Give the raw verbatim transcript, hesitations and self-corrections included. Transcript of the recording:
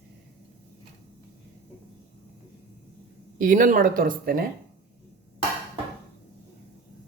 ಈಗ ಇನ್ನೊಂದು ಮಾಡೋದು ತೋರಿಸ್ತೇನೆ.